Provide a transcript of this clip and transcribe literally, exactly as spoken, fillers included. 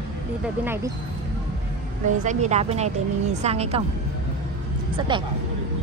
Đi về bên này đi. Về dãy bia đá bên này để mình nhìn sang cái cổng. Rất đẹp.